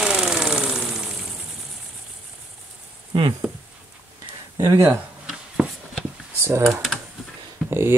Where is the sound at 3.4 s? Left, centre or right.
Centre.